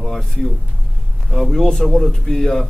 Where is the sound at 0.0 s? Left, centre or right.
Centre.